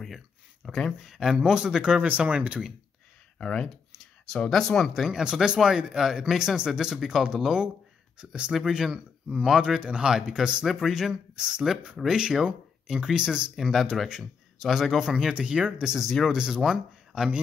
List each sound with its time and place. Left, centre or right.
0.7 s speech: centre
1.0 s speech: centre
2.0 s speech: right
3.3 s speech: centre
5.0 s speech: centre
13.6 s speech: centre
15.3 s speech: centre